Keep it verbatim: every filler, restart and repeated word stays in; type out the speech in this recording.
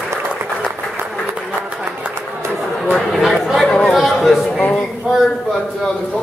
I don't even know if I, if this is working. I tried to get out of the speaking part, but uh, the